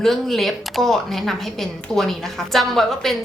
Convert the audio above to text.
เรื่องเล็บก็แนะนำให้เป็นตัวนี้นะคะจำไว้ว่าเป็น